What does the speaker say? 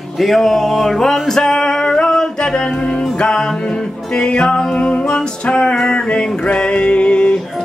The old ones are all dead and gone, the young ones turning grey.